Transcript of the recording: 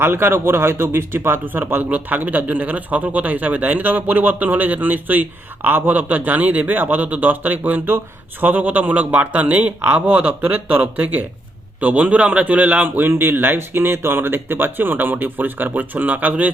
হালকার ওপরে হয়তো বৃষ্টিপাত তুষারপাতগুলো থাকবে, যার জন্য এখানে সতর্কতা হিসাবে দেয়নি। তবে পরিবর্তন হলে যেটা নিশ্চয়ই আবহাওয়া দপ্তর জানিয়ে দেবে। আপাতত 10 তারিখ পর্যন্ত সতর্কতামূলক বার্তা নেই আবহাওয়া দপ্তরের তরফ থেকে। তো বন্ধুরা, আমরা চলে এলাম উইন্ডির লাইভ স্ক্রিনে। তো আমরা দেখতে পাচ্ছি মোটামুটি পরিষ্কার পরিচ্ছন্ন আকাশ রয়েছে।